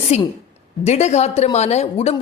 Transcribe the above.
சிங் திடகாத்திரமான உடம்பு.